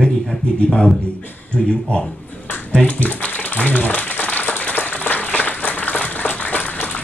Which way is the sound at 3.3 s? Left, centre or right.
Left.